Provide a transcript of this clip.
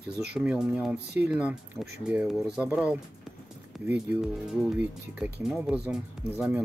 Зашумел у меня он сильно. В общем, я его разобрал. В видео вы увидите, каким образом. На замену.